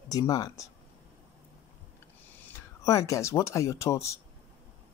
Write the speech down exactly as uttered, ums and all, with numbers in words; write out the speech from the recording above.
demand. Alright guys, what are your thoughts?